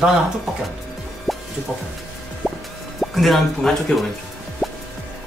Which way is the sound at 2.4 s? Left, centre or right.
Centre.